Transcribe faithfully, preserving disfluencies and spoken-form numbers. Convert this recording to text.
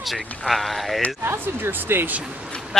Eyes. Passenger station.